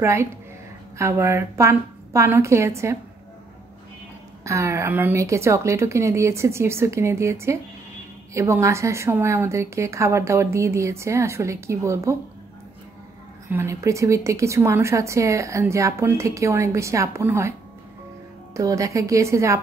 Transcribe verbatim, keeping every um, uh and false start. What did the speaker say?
Sprite, আবার পান পানও খেয়েছে। আর আমার মেয়েকে চকলেটও কিনে দিয়েছে, চিপসও কিনে দিয়েছে এবং আসার সময় আমাদেরকে খাবার দাবার দিয়ে দিয়েছে। আসলে কি বলবো, মানে পৃথিবীতে কিছু মানুষ আছে যে আপন থেকে অনেক বেশি আপন হয়। তো দেখা গিয়েছে যে।